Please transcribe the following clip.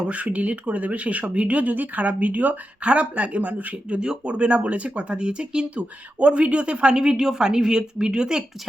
অবশ্যই ডিলিট করে দেবে সেই সব ভিডিও, যদি খারাপ ভিডিও খারাপ লাগে মানুষের। যদিও করবে না বলেছে, কথা দিয়েছে, কিন্তু ওর ভিডিওতে ফানি ভিডিওতে একটু।